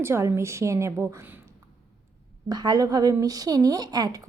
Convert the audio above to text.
জল মিশিয়ে নেব। ভালোভাবে মিশিয়ে নিয়ে অ্যাড।